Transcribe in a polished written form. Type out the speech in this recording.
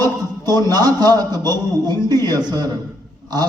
તો ના થાત બહુ ઊંડી અસર. આ.